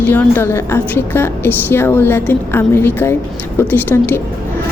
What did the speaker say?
Billion dollar. Africa, Asia ও Latin আমেরিকায় প্রতিষ্ঠানটি।